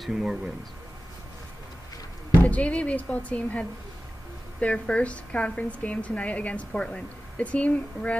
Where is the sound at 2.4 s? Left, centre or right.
Centre.